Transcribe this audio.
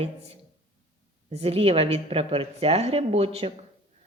Зліва від прапорця грибочок.